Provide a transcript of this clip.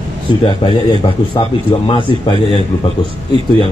Sudah banyak yang bagus, tapi juga masih banyak yang belum bagus. Itu yang